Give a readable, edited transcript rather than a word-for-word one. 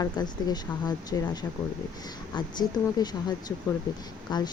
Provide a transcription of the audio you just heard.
কাছ থেকে সাহায্যের আশা করবে। আর যে তোমাকে সাহায্য করবে, কাল।